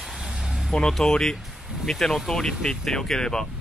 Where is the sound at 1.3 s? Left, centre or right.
Centre.